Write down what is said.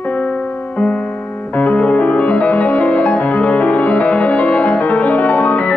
(no speech)